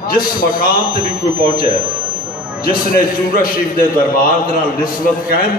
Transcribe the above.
جس مقام تے بھی کوئی پہنچے، جس نے چورہ شریف دے دربار دے نال نسبت قائم۔